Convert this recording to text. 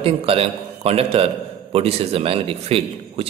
Current conductor produces a magnetic field which